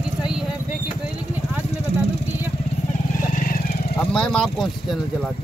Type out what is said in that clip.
कि सही है, फेक है, सही, लेकिन आज मैं बता दूं कि ये हकीकत। अब मैम आप कौन सी चैनल चलाती?